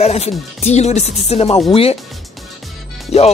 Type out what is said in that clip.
Guidelines fi deal wid di citizen dem away. Yo.